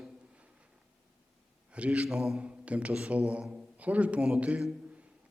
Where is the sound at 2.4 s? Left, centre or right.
Right.